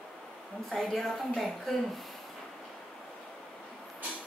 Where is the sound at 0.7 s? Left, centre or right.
Centre.